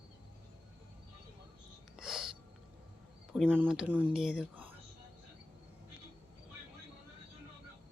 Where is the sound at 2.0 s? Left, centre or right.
Centre.